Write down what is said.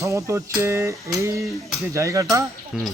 প্রথমত হচ্ছে এই যে জায়গাটা,